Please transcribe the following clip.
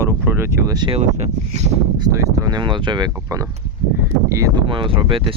Пару прольотів лишилося. З тої сторони в нас вже викопано. І думаю зробити.